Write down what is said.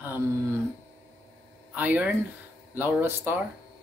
Iron, Laurastar.